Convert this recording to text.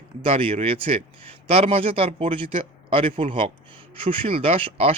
দাঁড়িয়ে রয়েছে। তার মাঝে তার পরিচিত আরিফুল হক, সুশীল দাস।